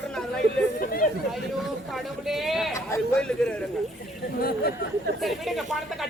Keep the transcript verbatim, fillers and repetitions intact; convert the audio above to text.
அதெல்லாம் இல்லை. ஐயோ கடவுளே. அது கோயில் இருக்கிறாருங்க. சரி விடுங்க, பணத்தை.